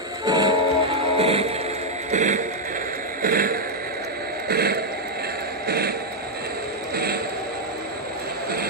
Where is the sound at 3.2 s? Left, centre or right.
Right.